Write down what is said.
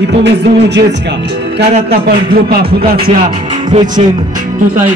I pomoc domu dziecka. Karata Pan Grupa, Fundacja Wyczyn. Tutaj.